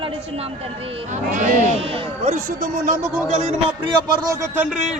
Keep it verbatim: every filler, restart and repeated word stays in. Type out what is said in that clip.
అడుగుచున్నాం తండ్రి. పరిశుద్ధము, నమ్మకం కలిగిన మా ప్రియ పరలోక తండ్రి.